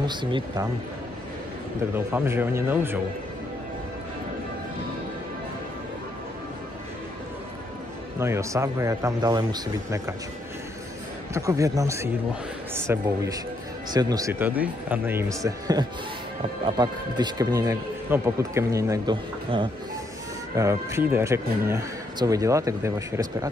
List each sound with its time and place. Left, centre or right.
0.0 s speech: centre
2.0 s speech: centre
8.2 s speech: centre
11.3 s speech: centre